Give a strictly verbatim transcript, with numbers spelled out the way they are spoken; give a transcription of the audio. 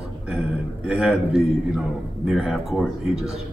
And it had to be, you know, near half court. He just